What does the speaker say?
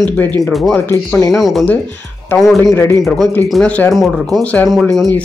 பேஜ்னு இருக்கும். அதை கிளிக் பண்ணிங்கன்னா உங்களுக்கு வந்து டவுன்லோடிங் ரெடின்னு இருக்கும். கிளிக் பண்ணால் ஷேர் மோட் இருக்கும். ஷேர் மோட் நீங்கள் வந்து.